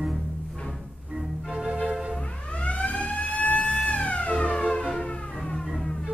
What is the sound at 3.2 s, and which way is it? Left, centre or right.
Vehicle, left.